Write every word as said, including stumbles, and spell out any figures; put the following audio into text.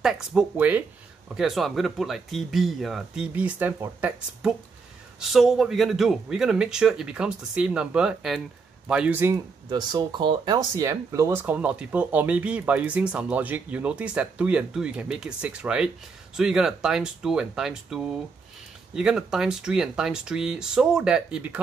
Textbook way. Okay, so I'm gonna put like T B, uh, T B stand for textbook. So what we're gonna do, we're gonna make sure it becomes the same number, and by using the so-called L C M, lowest common multiple, or maybe by using some logic, you notice that two and two, you can make it six, right? So you're gonna times two and times two, you're gonna times three and times three, so that it becomes